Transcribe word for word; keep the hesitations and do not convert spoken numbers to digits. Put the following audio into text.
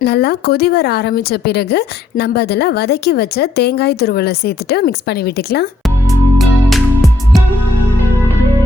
நல்லா கொதி வர ஆரம்பித்த பிறகு நம்ம அதில் வதக்கி வச்ச தேங்காய் துருவலை சேர்த்துட்டு மிக்ஸ் பண்ணி விட்டுக்கலாம்.